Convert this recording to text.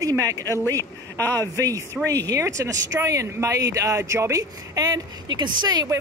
Mac Elite V3 here. It's an Australian-made jobby, and you can see we've